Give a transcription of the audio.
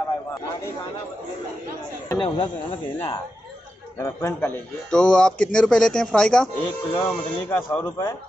नहीं, उधर से ना, जरा पेंट का लीजिए। तो आप कितने रुपए लेते हैं फ्राई का? 1 किलो मछली का 100 रुपये।